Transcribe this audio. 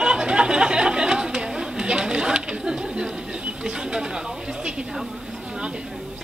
Just take it out.